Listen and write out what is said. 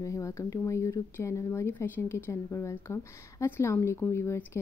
Welcome to my YouTube channel Mariam fashion के channel पर welcome. अस्सलाम वालेकुम व्यूअर्स।